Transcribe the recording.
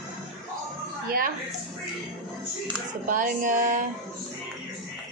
யா, so பாருங்கள்.